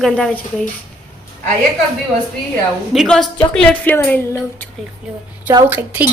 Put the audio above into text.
ગંધ આવે છે guys. આ એક જ દિવસ પી આવું. Because chocolate flavour, I love chocolate flavour. જો આવું કંઈક થઈ.